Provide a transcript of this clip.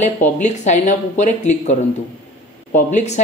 Public sign up ଉପରେ click କରନ୍ତୁ। Public.